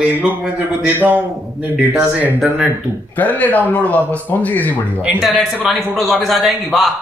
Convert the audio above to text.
लोग मैं तेरे को देता हूँ अपने डेटा से इंटरनेट, तू कर ले डाउनलोड वापस, कौन सी ऐसी बड़ी बात है? इंटरनेट से पुरानी फोटोज वापस आ जाएंगी, वाह।